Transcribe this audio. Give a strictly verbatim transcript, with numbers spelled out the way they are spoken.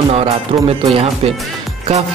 नवरात्रों में तो यहाँ पे काफ़ी।